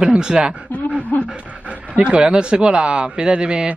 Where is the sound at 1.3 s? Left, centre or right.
Right.